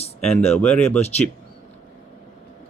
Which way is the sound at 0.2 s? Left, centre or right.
Centre.